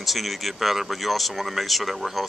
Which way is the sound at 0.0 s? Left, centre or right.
Centre.